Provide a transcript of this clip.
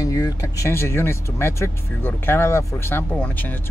You can change the units to metric. If you go to Canada, for example, want to change it to